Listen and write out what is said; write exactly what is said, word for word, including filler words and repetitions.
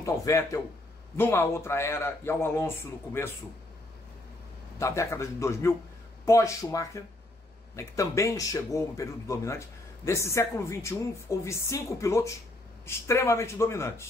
Ao Vettel numa outra era e ao Alonso no começo da década de dois mil, pós-Schumacher, né, que também chegou a um período dominante. Nesse século vinte e um, houve cinco pilotos extremamente dominantes.